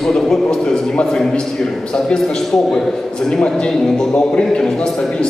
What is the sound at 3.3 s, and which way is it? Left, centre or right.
A man's voice, centre.